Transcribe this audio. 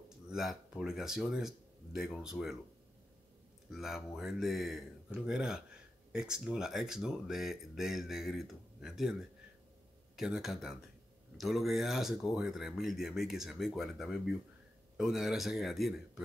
Las publicaciones de Consuelo, la mujer de, creo que era ex, no, la ex, ¿no? Del Negrito, ¿entiendes? Que no es cantante. Todo lo que ella hace coge 3.000, 10.000, 15.000, 40.000 views. Es una gracia que ella tiene.